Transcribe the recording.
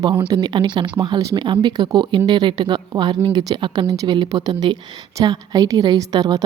బాగుంటుంది అని కనక మహాలక్ష్మి అంబికకు ఇండైరెక్ట్గా వార్నింగ్ ఇచ్చి అక్కడి నుంచి వెళ్ళిపోతుంది. IT rice తర్వాత.